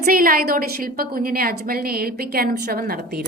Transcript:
ചർച്ചയിലായതോടെ ശില്പ കുഞ്ഞിനെ അജ്മലിനെ ഏൽപ്പിക്കാനും ശ്രമം നടത്തിയിരുന്നു.